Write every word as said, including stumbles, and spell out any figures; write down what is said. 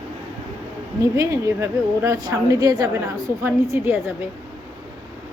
নিবে এভাবে, ওরা সামনে দিয়ে যাবে না, সোফার নিচে দিয়ে যাবে।